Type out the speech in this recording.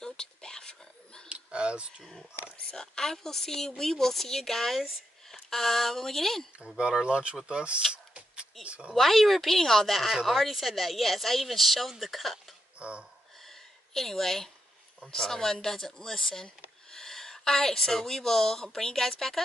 Go to the bathroom. As do I. So we will see you guys when we get in. We got our lunch with us. So. Why are you repeating all that? I already said that. Yes, I even showed the cup. Oh. Anyway, someone doesn't listen. All right, so we will bring you guys back up.